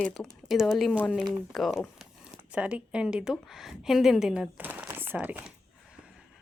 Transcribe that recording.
ಇದು early morning sari and ಇದು ಹಿಂದಿನ ದಿನದ ಸ್ಯಾರಿ.